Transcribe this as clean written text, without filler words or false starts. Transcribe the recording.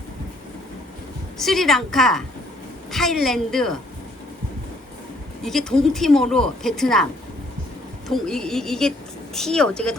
스리랑카, 타일랜드, 이게 동티모르, 베트남, 이게 T 어저께.